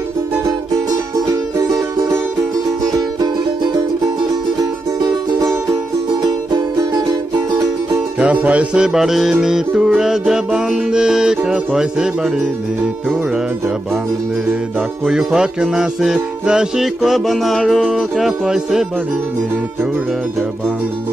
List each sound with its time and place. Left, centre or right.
1.3 s music: right
8.2 s music: right
8.8 s music: centre
15.0 s music: centre